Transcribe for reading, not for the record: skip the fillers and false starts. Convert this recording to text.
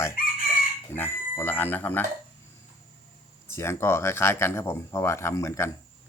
นี่นะคนละอันนะครับนะ เสียงก็คล้ายๆกันครับผม เพราะว่าทำเหมือนกัน